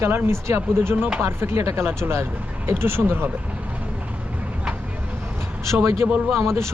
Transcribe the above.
Colour মিষ্টি আপুদের জন্য পারফেক্টলি একটা কালার চলে আসবে, একটু সুন্দর হবে। সবাইকে বলবো আমাদের।